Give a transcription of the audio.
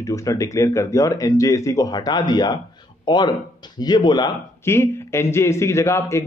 declare कर दिया और एनजेएसी को हटा दिया और ये बोला कि एनजेएसी की जगह आप एक